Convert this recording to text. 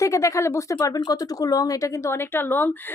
থেকে দেখালে বুঝতে পারবেন কতটুকু লং। এটা কিন্তু অনেকটা লং।